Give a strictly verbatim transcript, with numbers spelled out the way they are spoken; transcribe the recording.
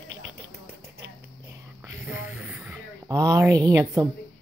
All right, handsome.